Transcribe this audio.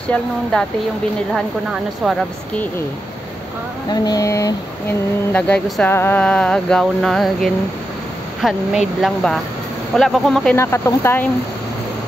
Social noon dati yung binilhan ko ng ano Swarovski eh. Ni inlagay ko sa gown na handmade lang ba. Wala pa ko makina katong time.